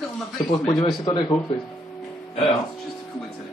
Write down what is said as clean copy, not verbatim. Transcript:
Se podívej, si to jde koupit. Jo.